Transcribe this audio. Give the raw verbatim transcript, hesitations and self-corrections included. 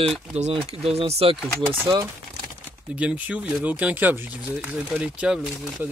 Dans un, dans un sac, je vois ça, des GameCube, il n'y avait aucun câble. Je dis, vous avez, vous avez pas les câbles, vous avez pas.